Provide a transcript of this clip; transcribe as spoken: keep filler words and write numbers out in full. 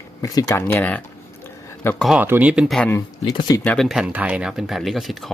เม็กซิกันเนี่ยนะ แล้วก็ตัวนี้เป็นแผ่นลิขสิทธิ์นะเป็นแผ่นไทยนะเป็นแผ่นลิขสิทธิ์.